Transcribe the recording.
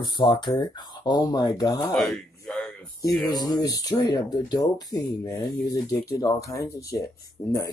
Fucker. Oh my god. He was straight up the dope fiend, man. He was addicted to all kinds of shit. No,